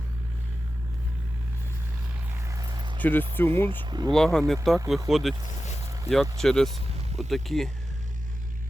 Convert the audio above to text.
Через цю мульч влага не так виходить, як через отакі.